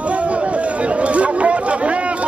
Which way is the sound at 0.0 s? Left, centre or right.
Right.